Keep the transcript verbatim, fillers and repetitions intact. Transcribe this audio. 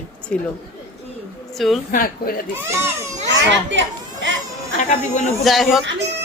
ছিল চুল। যাই হোক।